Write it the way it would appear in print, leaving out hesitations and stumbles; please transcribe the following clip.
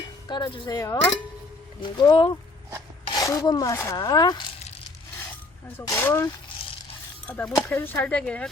깔아주세요. 그리고 굵은 마사 한 소금. 바다 물 배수 잘 되게.